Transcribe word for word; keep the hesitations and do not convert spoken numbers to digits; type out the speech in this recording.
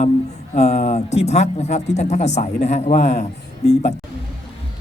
เอ่อที่พักนะครับที่ท่านพักอาศัยนะฮะว่ามีบัตร